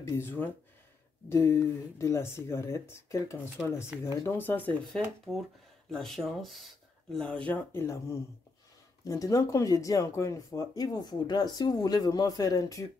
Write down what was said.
Besoin de la cigarette, quelle qu'en soit la cigarette. Donc ça, c'est fait pour la chance, l'argent et l'amour. Maintenant, comme je dis encore une fois, il vous faudra, si vous voulez vraiment faire un truc.